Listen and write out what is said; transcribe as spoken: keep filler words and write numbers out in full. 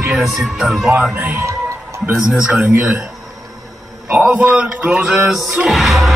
ऐसी तलवार नहीं, बिजनेस करेंगे। Offer closes soon.